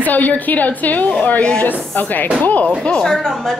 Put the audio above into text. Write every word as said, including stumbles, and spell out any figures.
So you're keto too, or are you just, okay, cool, cool. I started on Monday.